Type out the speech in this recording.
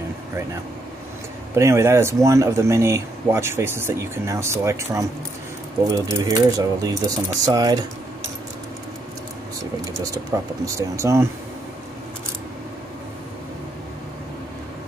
Right now. But anyway, that is one of the many watch faces that you can now select from. What we'll do here is I will leave this on the side. Let's see if I can get this to prop up and stay on its own.